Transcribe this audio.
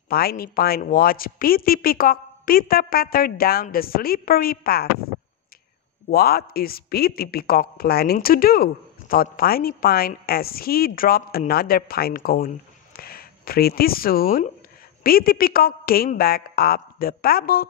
Piney Pine watched Peety Peacock pitter-patter down the slippery path. What is Peety Peacock planning to do? Thought Piney Pine as he dropped another pine cone. Pretty soon, Peety Peacock came back up the pebble